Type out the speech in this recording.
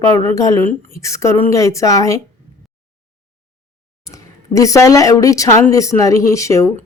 Powder घालून mix करून घ्यायचं आहे. दिसायला एवढी छान दिसणारी ही शेव.